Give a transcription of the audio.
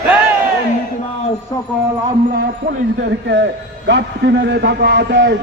দুর্নীতিবাজ সকল আমলা পুলিশদেরকে গাপটি মেরে থাকা দেয়।